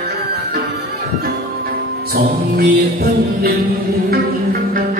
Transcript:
Xóm nghĩa thân linh.